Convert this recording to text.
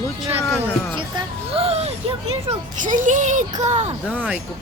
Лучана. Тортика. Я вижу желейка. Да, і.